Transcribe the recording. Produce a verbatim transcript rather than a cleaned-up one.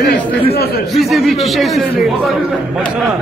Biz de bir iki şey söyleyelim. Baksana.